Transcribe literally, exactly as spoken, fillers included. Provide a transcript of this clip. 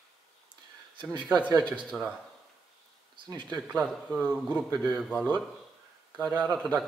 Semnificația acestora. Sunt niște grupe de valori care arată dacă